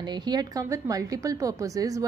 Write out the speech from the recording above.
He had come with multiple purposes.